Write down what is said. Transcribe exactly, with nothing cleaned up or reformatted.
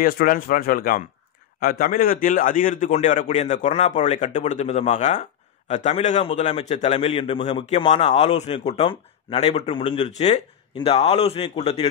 Students, friends, welcome. தமிழகத்தில் அதிகரித்து கொண்டே வரக்கூடிய இந்த கொரோனா பரவலை கட்டுப்படுத்தும் விதமாக தமிழக முதலமைச்சர் தலைமையில் இன்று மிக முக்கியமான ஆலோசனை கூட்டம் நடைபெற்று முடிஞ்சிருச்சு. இந்த ஆலோசனை கூட்டத்தில்.